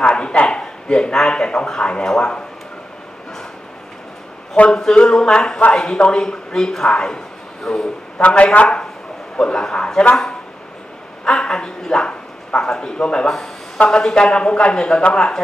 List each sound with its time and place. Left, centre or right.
0.0 s speech: centre
4.6 s speech: centre
8.2 s speech: left
9.4 s speech: centre
11.2 s speech: centre